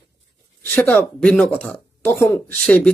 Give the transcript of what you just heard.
সেটা ভিন্ন কথা। তখন সেই।